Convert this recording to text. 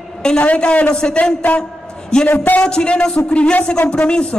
En la década de los 70 y el Estado chileno suscribió ese compromiso.